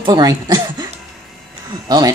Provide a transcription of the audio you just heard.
Boomerang. Oh man.